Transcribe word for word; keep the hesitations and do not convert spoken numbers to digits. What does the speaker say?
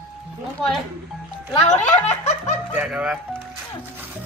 ของข่อย เราเนี่ยนะ แจกกันไหม